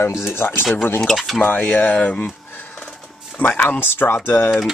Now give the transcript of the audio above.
Is it's actually running off my my Amstrad